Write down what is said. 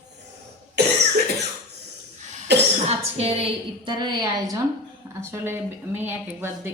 আজকের এই ইফতারের এই আয়োজন আসলে আমি এক একবার।